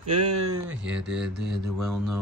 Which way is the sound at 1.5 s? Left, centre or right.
Centre.